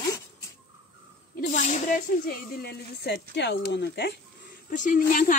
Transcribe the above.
ഇത് വൈബ്രേഷൻ ചെയ്തില്ലല്ലോ ഇത് സെറ്റ് ആവുമോന്നൊക്കെ. പക്ഷെ ഇനി ഞാൻ